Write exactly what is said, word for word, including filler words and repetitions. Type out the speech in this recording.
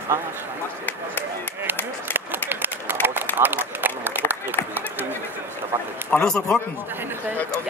Hallo Saarbrücken.